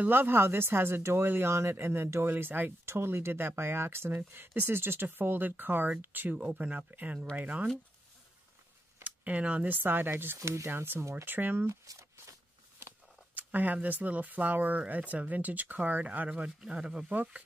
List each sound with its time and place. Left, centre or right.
0.1 s speech: right
2.8 s speech: right
4.6 s speech: right
6.3 s speech: right
9.0 s speech: right
9.8 s speech: right
13.3 s a sound: right
13.8 s speech: right
16.3 s speech: right